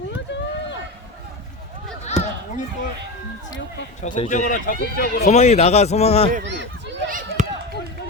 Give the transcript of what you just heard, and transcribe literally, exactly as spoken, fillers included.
적극적으로 적극적으로. 소망이 나가, 소망아.